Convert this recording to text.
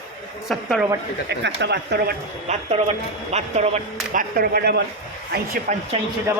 70 रुपये, 71, 72 रुपये, 72 रुपये, 72 रुपये, 72 रुपये डबल, 80, 85 डबल.